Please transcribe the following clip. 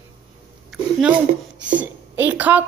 No, a.